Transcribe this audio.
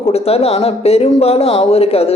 கொடுத்தாலும் ஆனால் பெரும்பாலும் அவருக்கு அது.